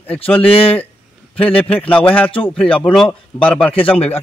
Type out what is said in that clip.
Actually, phreh le phreh khna waiha chouh phreh ya bo no bar bar khe jang bai.